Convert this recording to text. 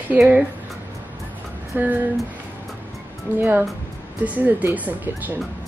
Here. Yeah, this is a decent kitchen.